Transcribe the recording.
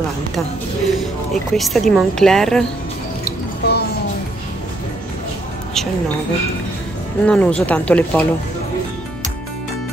E questa di Moncler 19. Non uso tanto le polo.